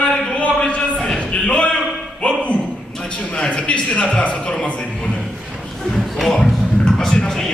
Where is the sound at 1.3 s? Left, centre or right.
Left.